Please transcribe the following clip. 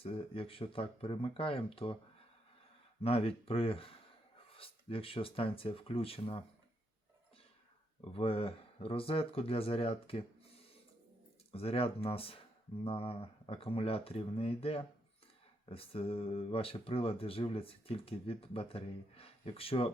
Якщо так перемикаємо, то навіть якщо станція включена в розетку для зарядки, заряд у нас на акумуляторів не йде. Ваші прилади живляться тільки від батареї. Якщо